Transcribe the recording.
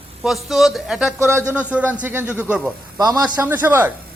প্রস্তুত অ্যাটাক করার জন্য সুরান চিকেন ঝুঁকি করবো। বাম হাত সামনে সবার।